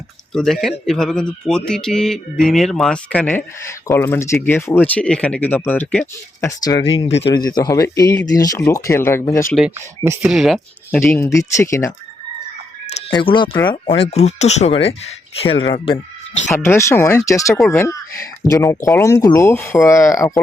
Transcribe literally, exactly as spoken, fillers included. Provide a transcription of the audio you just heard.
তো দেখেন, এভাবে কিন্তু প্রতিটি বিমের মাঝখানে কলমের যে গ্যাপ রয়েছে, এখানে কিন্তু আপনাদেরকে এক্সট্রা রিং ভিতরে যেতে হবে। এই জিনিসগুলো খেয়াল রাখবেন যে আসলে মিস্ত্রিরা রিং দিচ্ছে কিনা, এগুলো আপনারা অনেক গুরুত্ব সহকারে খেয়াল রাখবেন। ছাদ ঢালাইয়ের সময় চেষ্টা করবেন যেন কলমগুলো।